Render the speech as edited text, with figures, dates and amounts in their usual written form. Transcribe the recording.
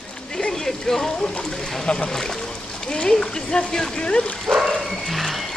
There you go. Hey, does that feel good?